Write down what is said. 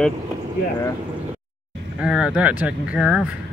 Yeah. All right, that taken care of.